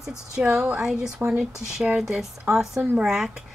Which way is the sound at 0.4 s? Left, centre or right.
Centre.